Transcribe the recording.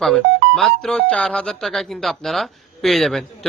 পাবেন। মাত্র 4000 টাকায় কিন্তু আপনারা পেয়ে যাবেন।